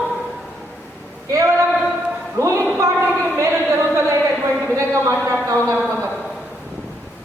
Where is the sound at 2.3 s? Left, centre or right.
Right.